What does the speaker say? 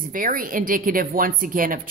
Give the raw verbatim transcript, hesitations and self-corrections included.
Very indicative once again of